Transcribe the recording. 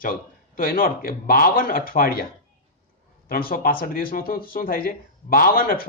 14. તો એનો અર્થ કે 52 અઠવાડિયા, 365 દિવસમાં શું થાય છે? 52.